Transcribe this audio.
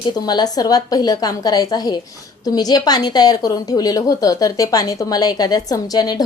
की तुम्हाला सर्वात पहिलं काम करायचं आहे, तुम्ही जे पाणी तयार करून ठेवलेलं होतं तर ते पाणी तुम्हाला एखाद्या चमच्याने.